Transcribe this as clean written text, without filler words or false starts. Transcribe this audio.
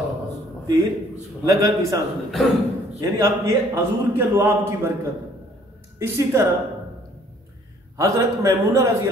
तीर लगा कि सांस नहीं। यानी अब ये हजूर के लुआब की बरकत है। इसी तरह हजरत मैमूना रजी।